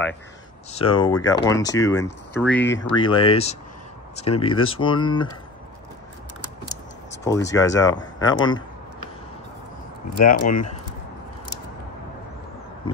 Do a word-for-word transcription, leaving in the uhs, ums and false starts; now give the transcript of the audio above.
So we got one, two, and three relays. It's gonna be this one. Let's pull these guys out. That one, that one, and